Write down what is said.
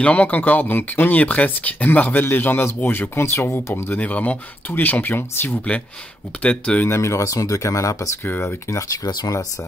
Il en manque encore, donc on y est presque. Marvel Legends Hasbro, je compte sur vous pour me donner vraiment tous les champions, s'il vous plaît. Ou peut-être une amélioration de Kamala, parce que avec une articulation là, ça